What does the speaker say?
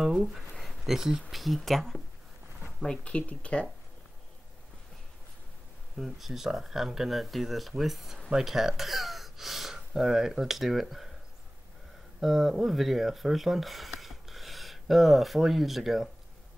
This is Pika, my kitty cat. She's like, I'm gonna do this with my cat. Alright, let's do it. What video? First one? Oh, 4 years ago.